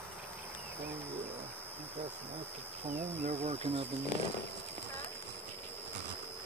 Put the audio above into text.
Oh yeah, I got some extra foam. They're working up in there.